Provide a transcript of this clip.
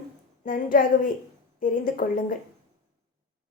நன்றாகவே தெரிந்து கொள்ளுங்கள்.